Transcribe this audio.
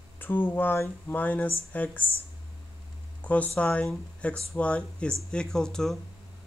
2y minus x cosine xy is equal to.